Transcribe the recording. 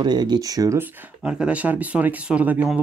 Oraya geçiyoruz. Arkadaşlar bir sonraki soruda bir onlu